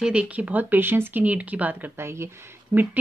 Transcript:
ये देखिए बहुत पेशेंस की नीड की बात करता है ये। मिट्टी।